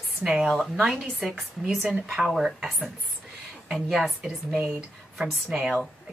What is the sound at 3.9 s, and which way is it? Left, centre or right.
Speech, centre.